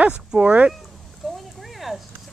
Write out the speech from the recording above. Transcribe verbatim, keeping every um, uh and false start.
Ask for it. Go in the grass.